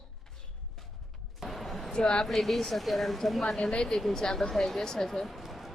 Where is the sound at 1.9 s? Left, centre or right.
Centre.